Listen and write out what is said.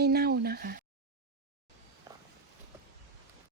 เน่านะคะ